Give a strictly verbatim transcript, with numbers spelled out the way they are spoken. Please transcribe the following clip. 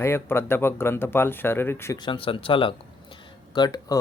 सहाय्यक प्राध्यापक, ग्रंथपाल, शारीरिक शिक्षण संचालक, गट अ.